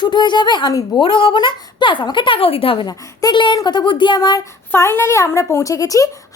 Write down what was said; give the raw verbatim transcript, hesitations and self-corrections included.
Shoot হয়ে যাবে, আমি বোরও হবো না, প্লাস আমাকে টাকাও দিতে হবে না। দেখলেন কত বুদ্ধি আমার। ফাইনালি আমরা পৌঁছে গেছি।